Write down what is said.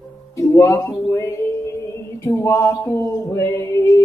To walk away, to walk away.